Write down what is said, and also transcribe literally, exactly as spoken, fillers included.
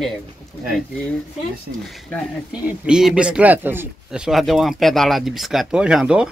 É. É. Assim. E bicicletas? A senhora deu uma pedalada de bicicleta hoje, andou?